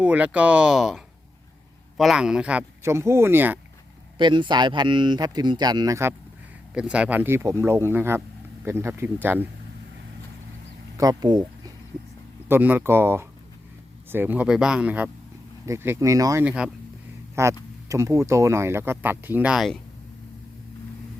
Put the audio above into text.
แล้วก็ ฝรั่งนะครับ ชมพู่เนี่ย เป็นสายพันธุ์ทับทิมจันทร์นะครับ เป็นสายพันธุ์ที่ผมลงนะครับ เป็นทับทิมจันทร์ ก็ปลูก ต้นมะละกอ เสริมเข้าไปบ้างนะครับ เล็กๆน้อยๆนะครับ ถ้าชมพู่โตหน่อยแล้วก็ตัดทิ้งได้